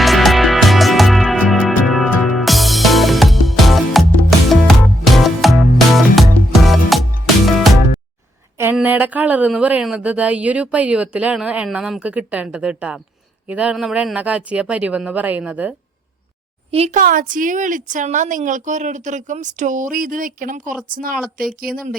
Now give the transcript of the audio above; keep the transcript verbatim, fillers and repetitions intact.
എണ്ണയുടെ കളർ എന്ന് പറയുന്നത് ഇതാ ഈ ഒരു പരുവത്തിലാണ് എണ്ണ നമുക്ക് കിട്ടേണ്ടത് കേട്ടാ. ഇതാണ് നമ്മുടെ എണ്ണ കാച്ചിയ പരുവെന്ന് പറയുന്നത്. ഈ കാച്ചിയ വെളിച്ചെണ്ണ നിങ്ങൾക്ക് ഓരോരുത്തർക്കും സ്റ്റോർ ചെയ്ത് വെക്കണം കുറച്ച് നാളത്തേക്ക് എന്നുണ്ടെങ്കിൽ.